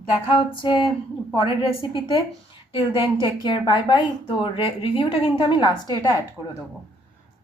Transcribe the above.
দেখা হচ্ছে পরের রেসিপিতে। Till then take care, bye bye. তো রিভিউটা কিন্তু আমি লাস্টে এটা অ্যাড করে দেবো।